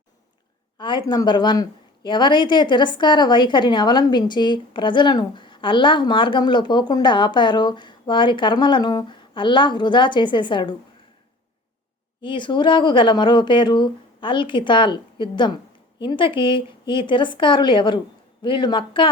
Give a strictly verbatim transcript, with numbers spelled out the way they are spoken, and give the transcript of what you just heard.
ఆయత్ number one. ఎవరైతే తిరస్కార వైఖరిని అవలంబించి ప్రజలను అల్లాహ్ మార్గంలో పోకుండా ఆపారో వారి కర్మలను అల్లాహ్ వృధా చేసేశాడు. ఈ సూరాకు గల మరో పేరు అల్ కితాల్, యుద్ధం. ఇంతకీ ఈ తిరస్కారులు ఎవరు? వీళ్ళు మక్కా.